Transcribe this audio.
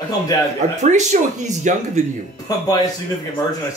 I call him Dad. I'm pretty sure he's younger than you. By a significant margin, I